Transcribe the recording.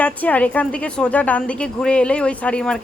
যাচ্ছি, আর এখান থেকে সোজা ডান দিকে ঘুরে এলেই ওই শাড়ির মার্কেট।